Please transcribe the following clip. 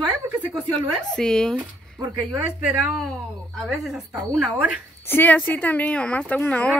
Porque se coció luego. Sí. Porque yo he esperado a veces hasta una hora. Sí, así también mi mamá hasta una hora.